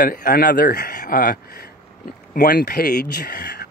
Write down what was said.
Another one page.